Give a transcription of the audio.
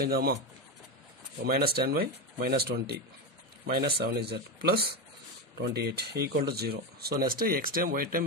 Change ஆகுமா? Minus 10y minus 20 minus 7z plus 28 equal to 0. So next x term, y term.